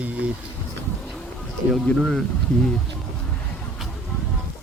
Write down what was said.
여기를.